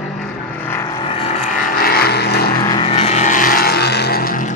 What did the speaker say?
(no speech)